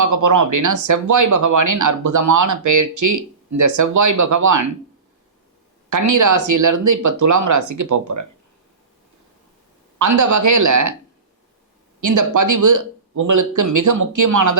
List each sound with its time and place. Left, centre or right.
0.0 s speech: right
5.9 s speech: right
10.0 s speech: right
11.9 s speech: right